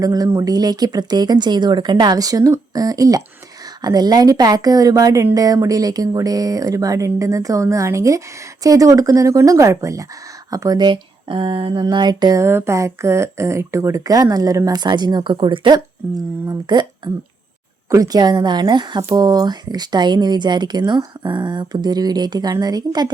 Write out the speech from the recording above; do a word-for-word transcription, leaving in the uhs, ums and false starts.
നിങ്ങൾ മുടിയിലേക്ക് പ്രത്യേകം ചെയ്ത് കൊടുക്കേണ്ട ആവശ്യമൊന്നും ഇല്ല. അതെല്ലാം ഇനി പാക്ക് ഒരുപാടുണ്ട്, മുടിയിലേക്കും കൂടി ഒരുപാടുണ്ടെന്ന് തോന്നുകയാണെങ്കിൽ ചെയ്ത് കൊടുക്കുന്നതിനെ കൊണ്ടും കുഴപ്പമില്ല. അപ്പോൾ ഇതേ നന്നായിട്ട് പാക്ക് ഇട്ട് കൊടുക്കുക. നല്ലൊരു മസാജിങ് ഒക്കെ കൊടുത്ത് നമുക്ക് കുളിക്കാവുന്നതാണ്. അപ്പോൾ ഇഷ്ടമായി എന്ന് വിചാരിക്കുന്നു. പുതിയൊരു വീഡിയോ ആയിട്ട് കാണുന്നവരേക്കും ടാറ്റ.